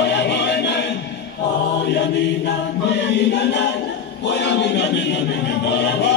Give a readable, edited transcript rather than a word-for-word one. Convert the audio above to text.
Moja Nina, moja Nina, moja Nina, Nina, Nina.